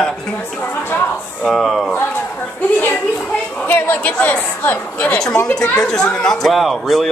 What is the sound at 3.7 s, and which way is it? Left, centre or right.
Speech, left.